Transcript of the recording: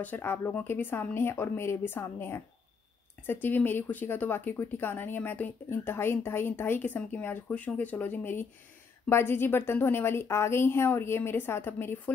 Washer आप लोगों के भी सामने है और मेरे भी सामने है। सच्ची भी मेरी खुशी का तो वाकई कोई ठिकाना नहीं है। मैं तो इंतहाई इंतहाई इंतहाई किस्म की मैं आज खुश हूँ कि चलो जी मेरी बाजी जी बर्तन धोने वाली आ गई हैं और ये मेरे साथ अब मेरी फुल।